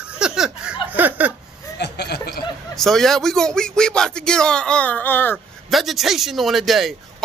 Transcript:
So yeah, we about to get our vegetation on today.